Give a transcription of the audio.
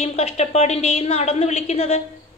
കഷ്ടപ്പാടിന്റെയും നാടെന്ന് വിളിക്കുന്നത്.